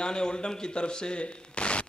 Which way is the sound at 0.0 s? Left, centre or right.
Left.